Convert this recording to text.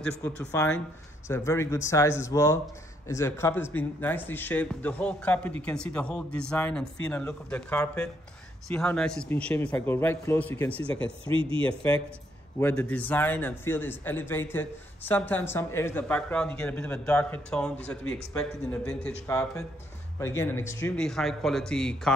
Difficult to find. It's a very good size as well. It's a carpet that's been nicely shaped. The whole carpet, you can see the whole design and feel and look of the carpet. See how nice it's been shaped. If I go right close, you can see it's like a 3D effect where the design and feel is elevated. Sometimes some areas in the background, you get a bit of a darker tone. These are to be expected in a vintage carpet. But again, an extremely high quality carpet.